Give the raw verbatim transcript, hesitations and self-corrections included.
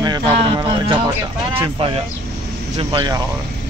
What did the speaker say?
Está primero, echa para acá, echen para allá, echen para allá ahora.